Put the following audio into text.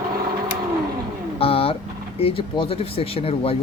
আর এই যে পজিটিভ সেকশনের ওয়াই।